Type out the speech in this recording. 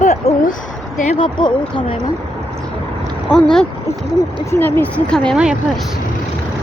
Olur. Zeynep abla olur kameraman. Onları üçünden birisini kameraman yaparız.